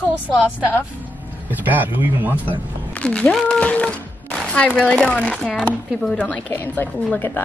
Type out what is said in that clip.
Coleslaw stuff. It's bad. Who even wants that? Yum. I really don't understand people who don't like Cane's. Like, look at that.